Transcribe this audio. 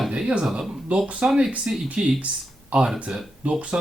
Yazalım. 90 eksi 2x artı 90.